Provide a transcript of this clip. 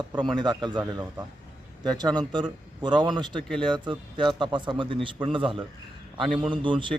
प्रमाणे दाखल झालेला होता. त्याच्यानंतर पुरावा नष्ट केल्याचं त्या तपासामध्ये निष्पन्न झालं आणि म्हणून 200.